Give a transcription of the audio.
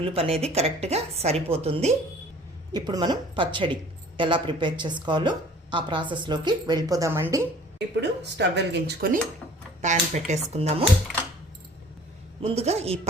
పులుపు అనేది కరెక్ట్గా సరిపోతుంది. ఇప్పుడు మనం పచ్చడి ఎలా ప్రిపేర్ చేసుకోవాలో ఆ ప్రాసెస్లోకి వెళ్ళిపోదామండి. ఇప్పుడు స్టవ్ వెలిగించుకొని ప్యాన్ పెట్టేసుకుందాము. ముందుగా ఈ